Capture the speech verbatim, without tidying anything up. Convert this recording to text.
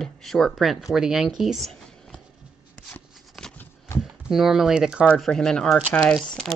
Short print for the Yankees. Normally the card for him in archives. I